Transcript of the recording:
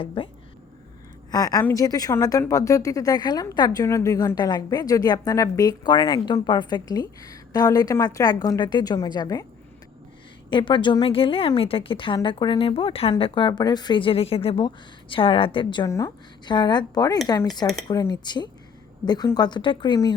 লাগবে। আমি যেহেতু সনাতন পদ্ধতিতে দেখালাম তার জন্য 2 ঘন্টা লাগবে। যদি আপনারা বেক করেন একদম পারফেক্টলি তাহলে এটা মাত্র 1 ঘন্টাতেই জমে যাবে। এরপর জমে গেলে আমি এটাকে ঠান্ডা করে নেব। ঠান্ডা করার পরে ফ্রিজে রেখে দেব সারা রাতের জন্য। সারা রাত পরে এটা আমি সার্ভ করে নিচ্ছি। দেখুন কতটা ক্রিমি।